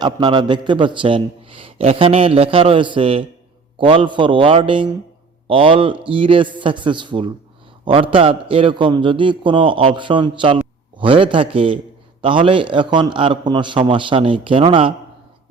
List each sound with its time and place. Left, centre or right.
0.0 s a man's voice: centre